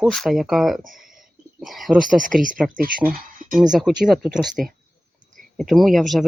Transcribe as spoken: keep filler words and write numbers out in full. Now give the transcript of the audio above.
Хоста, яка росте скрізь практично, не захотіла тут рости. І тому я вже.